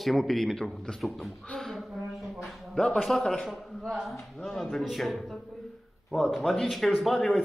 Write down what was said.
Всему периметру доступному. Тоже хорошо пошла. Да, пошла хорошо. Да. Да, замечательно. Вот, водичкой взбадривается.